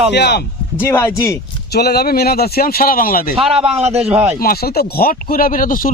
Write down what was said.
সিয়াম। জি ভাই জি। চলে যাবে মিনাদার সিয়াম সারা বাংলাদেশ। সারা বাংলাদেশ ভাই। মাসাল তো ঘট করে বেটা তো।